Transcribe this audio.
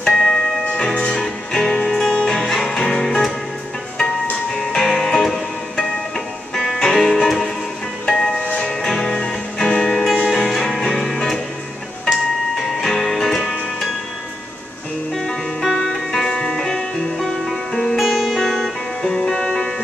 (no speech)